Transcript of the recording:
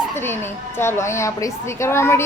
ઇસ્ત્રીની. ચાલો, અહીંયા આપણે ઇસ્ત્રી કરવા માંડીએ.